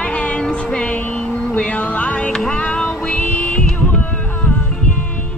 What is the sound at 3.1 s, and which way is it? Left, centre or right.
Music, left.